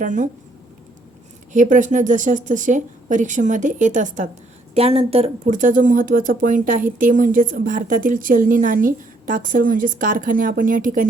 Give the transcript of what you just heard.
मित्रांनो, हे प्रश्न जशास तसे परीक्षेमध्ये येत असतात. त्यानंतर पुढचा जो महत्त्वाचा पॉईंट आहे ते म्हणजेच भारतातील चलनी नाणी टाकसाळ म्हणजेच कारखाने आपण या ठिकाणी.